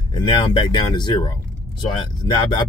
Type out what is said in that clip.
And now I'm back down to zero. So I've